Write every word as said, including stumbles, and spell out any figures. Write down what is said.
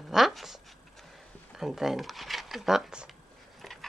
That, and then that.